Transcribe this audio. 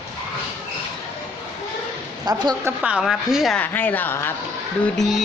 เราพกกระเป๋ามาเพื่อให้เราครับ ดูดี